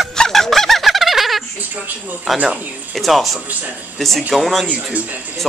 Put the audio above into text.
I know. It's awesome. This is going on YouTube, so.